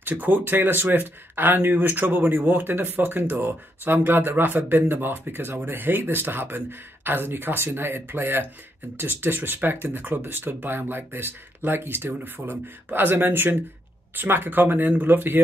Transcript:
To quote Taylor Swift, I knew he was trouble when he walked in the fucking door. So I'm glad that Rafa binned him off, because I would have hated this to happen as a Newcastle United player and just disrespecting the club that stood by him like this, like he's doing to Fulham. But as I mentioned, smack a comment in. We'd love to hear.